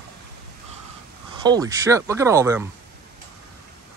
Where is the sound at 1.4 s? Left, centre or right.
Centre.